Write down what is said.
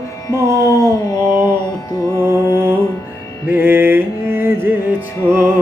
মতো বেজেছ।